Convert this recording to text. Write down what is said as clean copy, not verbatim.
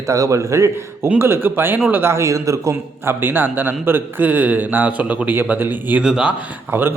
தகவல்கள் உங்களுக்கு பயனுள்ளதாக இருந்திருக்கும் அப்படின்னு அந்த நண்பருக்கு நான் சொல்லக்கூடிய பதில் இதுதான். அவருக்கு.